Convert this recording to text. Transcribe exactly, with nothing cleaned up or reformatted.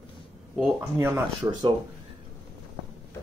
Well, I mean, I'm not sure. So.